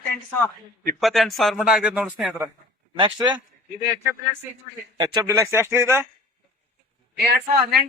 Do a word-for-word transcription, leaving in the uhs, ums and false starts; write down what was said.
ಎಂಟು ಸಾವಿರ. ಇಪ್ಪತ್ತೆಂಟು ಸಾವಿರ ಮಟ ಆಗ್ತೈತೆ ನೋಡಿ ಸ್ನೇಹಿತರ. ನೆಕ್ಸ್ಟ್ ರೀ? ಇದು H F deluxe ಐತಿ ನೋಡ್ರಿ. H F deluxe ಎಷ್ಟು ಇದೆ? ಎರಡ್ ಸಾವಿರ ಹದಿನೆಂಟು.